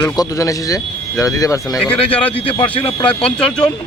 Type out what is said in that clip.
কতজন এসেছে যারা দিতে পারছে না? এখানে যারা দিতে পারছে না প্রায় 50 জন।